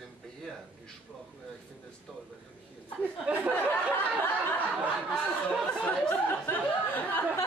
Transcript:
Bären gesprochen. Ja, ich finde das toll, weil ich hier. Du bist so sexy.